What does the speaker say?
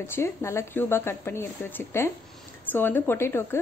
வச்சு நல்லா க்யூபாக கட் பண்ணி எடுத்து வச்சுக்கிட்டேன். ஸோ வந்து பொட்டேட்டோக்கு